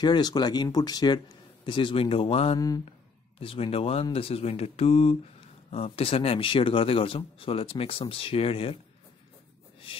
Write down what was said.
Shade यसको लागि input shade, this is window 1, this window 1, this is window 2। त्यसरी नै हामी सेड गर्दै गर्छौँ। So let's make some shade here.